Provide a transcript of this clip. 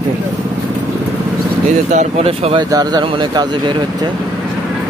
এই যে তারপরে সবাই যার যার মনে কাজে বের হচ্ছে।